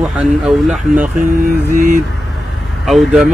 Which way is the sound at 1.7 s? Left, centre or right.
Right.